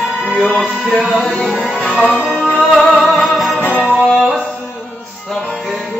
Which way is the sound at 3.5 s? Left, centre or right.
Left.